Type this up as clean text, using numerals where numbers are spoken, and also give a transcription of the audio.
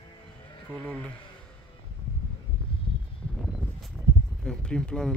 Acolo în prim plan.